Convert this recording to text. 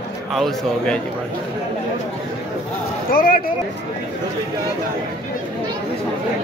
ہاؤس ہو گیا جی ماشاءاللہ۔